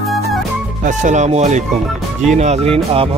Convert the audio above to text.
अस्सलामुअलैकुम जी नाज़रीन, आप।